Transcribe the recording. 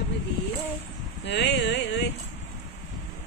ไม่ดี เอ้ยเอ้ยเอ้ย